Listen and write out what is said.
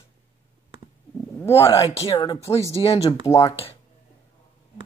What I care to place the engine block.